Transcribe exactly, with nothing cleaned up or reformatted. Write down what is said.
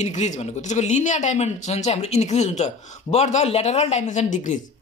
Increase भनेको त्यसको linear dimension चाहिँ हाम्रो इन्क्रिज हुन्छ, but the lateral dimension decrease.